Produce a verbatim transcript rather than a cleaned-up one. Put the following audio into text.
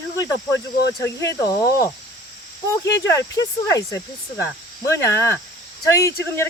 흙을 덮어주고 저기 해도 꼭 해줘야 할 필수가 있어요. 필수가 뭐냐, 저희 지금 이렇게.